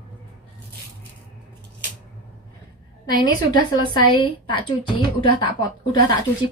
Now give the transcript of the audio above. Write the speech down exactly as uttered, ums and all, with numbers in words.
Nah, ini sudah selesai tak cuci, udah tak pot, udah tak cuci.